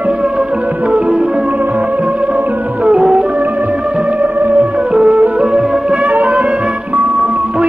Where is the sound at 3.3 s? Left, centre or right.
Right.